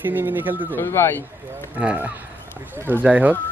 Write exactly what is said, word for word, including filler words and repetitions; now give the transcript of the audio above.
Mini খেলতে ভাই। হ্যাঁ, তো যাই হোক।